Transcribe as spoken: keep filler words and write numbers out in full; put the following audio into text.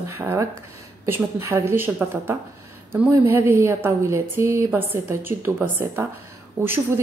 تنحرق، باش ما تنحرقليش البطاطا. المهم هذه هي طاولتي، بسيطة جد بسيطة. وشوفوا.